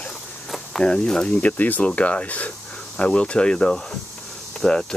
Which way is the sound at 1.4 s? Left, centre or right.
Left.